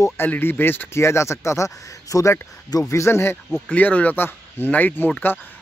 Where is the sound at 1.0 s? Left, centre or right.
Left.